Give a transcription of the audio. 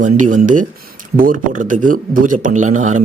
வண்டி வந்து போர் போடுறதுக்கு பூஜை பண்ணலான்னு.